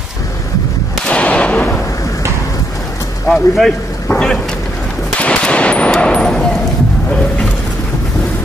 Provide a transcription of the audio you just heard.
All right, with me. Yeah.